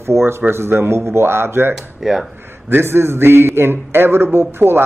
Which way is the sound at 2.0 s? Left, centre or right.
Centre.